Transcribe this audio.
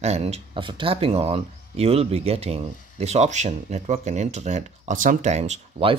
And after tapping on, you will be getting this option, network and internet, or sometimes Wi-Fi.